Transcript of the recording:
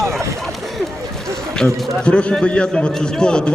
Прошу доєднуватися коло.